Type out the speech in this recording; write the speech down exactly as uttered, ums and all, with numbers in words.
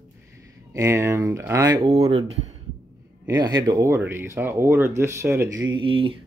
And I ordered, yeah, I had to order these. I ordered this set of G E.